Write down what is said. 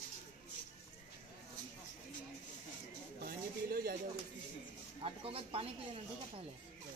पानी P low ज्यादा। अटकोगे तो पानी पी लेना, ठीक है पहले।